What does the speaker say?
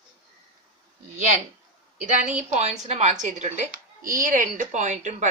N. ഇതാണ് ഈ പോയിന്റ്സിനെ mark ചെയ്തിട്ടുണ്ട്. ഈ രണ്ട് പോയിന്റും.